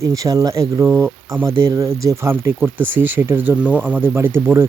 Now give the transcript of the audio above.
ইনশাআল্লাহ এগ্রো আমাদের যে ফার্মটি করতেছি সেটার জন্য আমাদের বাড়িতে বড়।